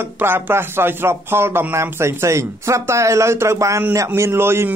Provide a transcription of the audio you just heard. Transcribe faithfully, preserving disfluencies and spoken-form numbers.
ប្រើប្រាស់ស្រោចស្រពផលដំណាំផ្សេងផ្សេង ស្រាប់តែឥឡូវត្រូវបានអ្នកមានលុយ។